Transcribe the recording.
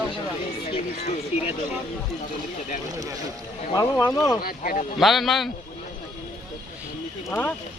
মারবো মারবো। মারেন মারেন। হ্যাঁ।